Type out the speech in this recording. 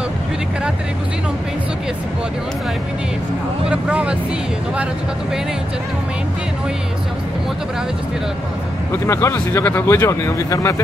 Più di carattere così non penso che si può dimostrare, quindi dura prova sì, Novara ha giocato bene in certi momenti e noi siamo stati molto bravi a gestire la cosa. L'ultima cosa, si gioca tra 2 giorni, non vi fermate.